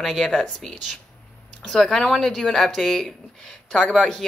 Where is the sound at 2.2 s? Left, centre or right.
Centre.